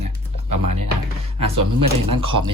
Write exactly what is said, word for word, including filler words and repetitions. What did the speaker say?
ประมาณนี้นะฮะอ่ะส่วนเพื่อนๆจะเห็นด้านขอบนี้